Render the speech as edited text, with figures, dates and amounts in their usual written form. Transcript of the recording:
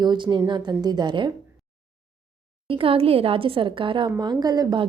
ಯೋಜನೆಯನ್ನು ತಂದಿದ್ದಾರೆ. ಈಗಾಗಲೇ ರಾಜ್ಯ ಸರ್ಕಾರ ಮಾಂಗಲ್ಯ ಭಾಗ್ಯ.